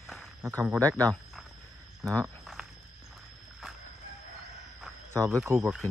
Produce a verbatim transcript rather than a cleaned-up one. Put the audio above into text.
Nó không có đắt đâu. Đó. So với khu vực thì.